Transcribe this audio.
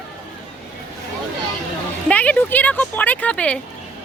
ব্যাগে ঢুকিয়ে রাখো, পরে খাবে।